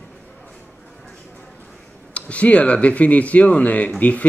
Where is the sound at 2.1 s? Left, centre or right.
Left.